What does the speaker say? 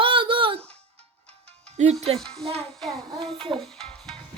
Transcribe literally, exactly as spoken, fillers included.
Olun. Lütfen. Like atın.